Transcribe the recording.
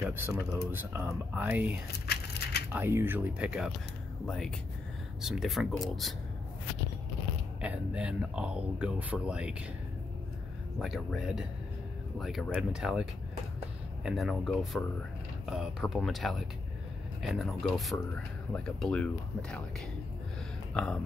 Up some of those. I usually pick up like some different golds, and then I'll go for like a red metallic, and then I'll go for a purple metallic, and then I'll go for like a blue metallic.